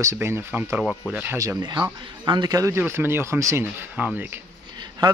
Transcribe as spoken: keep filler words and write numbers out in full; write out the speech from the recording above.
وسبعين الف، فهم trois couleurs، حاجة مليحة. عندك هذو يديروا ثمانية وخمسين الف، هام ليك.